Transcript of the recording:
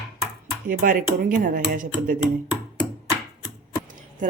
हे बारीक करून घेणार आहे अशा पद्धतीने. तर.